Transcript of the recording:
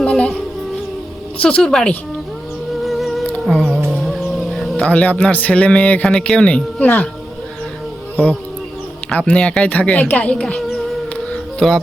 মানে শ্বশুর বাড়ি। ও, তাহলে আপনার ছেলে মেয়ে এখানে কেউ নেই? না। ও, আপনি একাই থাকেন? একা একা। তো।